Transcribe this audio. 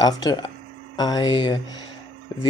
After I